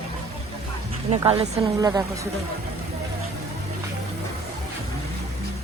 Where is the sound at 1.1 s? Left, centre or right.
Centre.